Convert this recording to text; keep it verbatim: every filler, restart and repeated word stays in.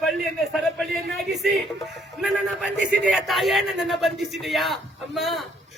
ಬಳ್ಳಿಯನ್ನೇ ಸರಪಳಿಯನ್ನಾಗಿಸಿ ನನ್ನನ್ನ ಬಂಧಿಸಿದೆಯಾ ತಾಯೇ, ನನ್ನನ್ನ ಬಂಧಿಸಿದೆಯಾ ಅಮ್ಮ?